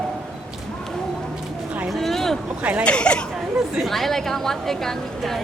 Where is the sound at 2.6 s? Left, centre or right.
Right.